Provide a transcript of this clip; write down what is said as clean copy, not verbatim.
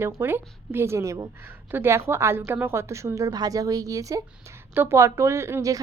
করে ভেজে নেব। তো দেখো আলুটা আমার কত সুন্দর ভাজা হয়ে গিয়েছে। তো পটল যেখানে।